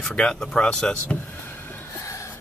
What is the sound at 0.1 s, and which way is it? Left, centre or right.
Speech, centre.